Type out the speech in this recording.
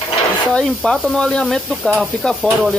Isso aí empata no alinhamento do carro, fica fora o alinhamento.